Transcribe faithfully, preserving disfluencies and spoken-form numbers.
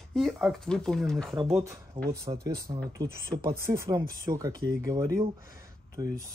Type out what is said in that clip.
И акт выполненных работ. Вот, соответственно, тут все по цифрам, все, как я и говорил. То есть.